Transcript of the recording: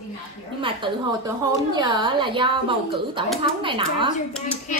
Nhưng mà từ hôm giờ là do bầu cử tổng thống này nọ.